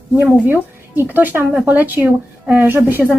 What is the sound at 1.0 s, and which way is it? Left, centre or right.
Speech, right.